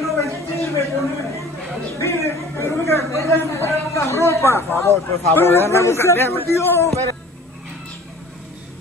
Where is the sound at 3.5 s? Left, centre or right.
Left.